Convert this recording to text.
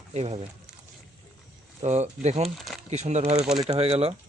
এইভাবে। তো দেখুন কি সুন্দরভাবে পলিটা হয়ে গেল।